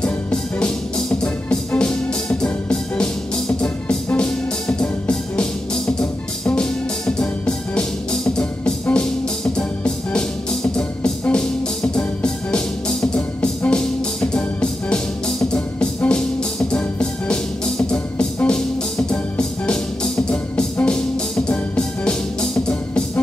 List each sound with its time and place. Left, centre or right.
0.0 s music: centre